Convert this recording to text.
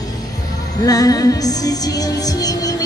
来世情。